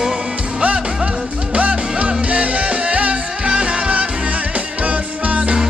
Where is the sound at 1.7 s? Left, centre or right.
Right.